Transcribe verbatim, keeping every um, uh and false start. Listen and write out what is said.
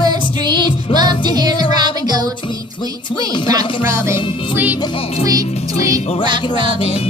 Street. Love to hear the robin go tweet, tweet, tweet. Rockin' Robin, tweet, tweet, tweet. Rockin' Robin.